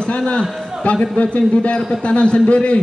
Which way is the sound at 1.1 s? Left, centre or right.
Left.